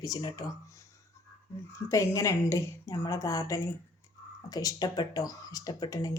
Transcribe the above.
കേട്ടോ. ഇപ്പം എങ്ങനെയുണ്ട് നമ്മളെ ഗാർഡനിങ് ഒക്കെ? ഇഷ്ടപ്പെട്ടോ? ഇഷ്ടപ്പെട്ടിട്ടുണ്ടെങ്കിൽ.